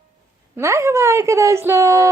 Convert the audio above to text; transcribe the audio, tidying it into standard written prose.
Merhaba arkadaşlar.